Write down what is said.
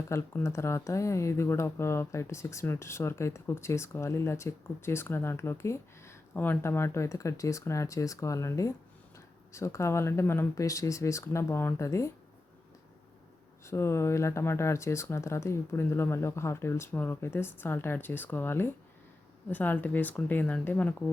కలుపుకున్న తర్వాత ఇది కూడా ఒక 5 to 6 minutes వరకు అయితే కుక్ చేసుకోవాలి. ఇలా కుక్ చేసుకున్న దాంట్లోకి 1 టమాటో అయితే కట్ చేసుకుని యాడ్ చేసుకోవాలండి. సో కావాలంటే మనం పేస్ట్ చేసి వేసుకున్నా బాగుంటుంది. సో ఇలా టమాటా యాడ్ చేసుకున్న తర్వాత ఇప్పుడు ఇందులో మళ్ళీ ఒక half table spoon వరకు అయితే సాల్ట్ యాడ్ చేసుకోవాలి. సాల్ట్ వేసుకుంటే ఏంటంటే మనకు.